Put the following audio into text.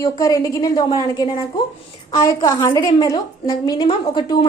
ఈ ఒక్క 2 గిన్నెలు తోమడానికైనా నాకు ఆ యొక్క 100 ml నాకు మినిమం ఒక 2